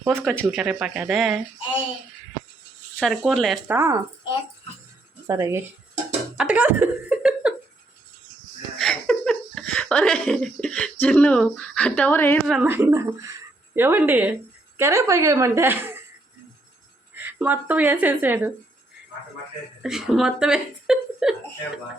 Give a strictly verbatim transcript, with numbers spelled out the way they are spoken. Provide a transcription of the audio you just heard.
కోసుకొచ్చింది కరివేపాకు అదే. సరే, కూరలు వేస్తా. సరే, అట్ట కాదు. ఒరే చిన్ను, అట్ట ఎవరు వేయరు నాయన. ఏమండి, కరివేపాకు వేయమంటే మొత్తం వేసేసాడు, మొత్తం. వేసే.